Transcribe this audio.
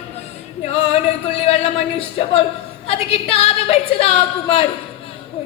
ഞാനൊരു തുള്ളി വെള്ളം അന്വേഷിച്ചപ്പോൾ അത് കിട്ടാതെ മരിച്ചതാ കുമാരൻ.